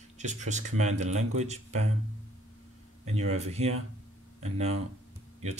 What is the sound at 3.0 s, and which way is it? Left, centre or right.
Speech, centre.